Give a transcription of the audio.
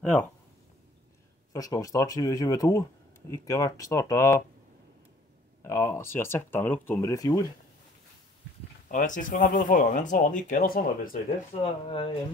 Ja. Førstegangsstart 2022. Ikke vært starta, ja, siden september-oktober i fjor. Ja, sist gang jeg prøvde å få i gang den, så var den ikke noe samarbeidsriktig. Så jeg er